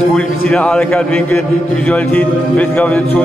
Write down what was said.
Mediziner, Aderkart, Winkel, Dimensionalität, Gravitation.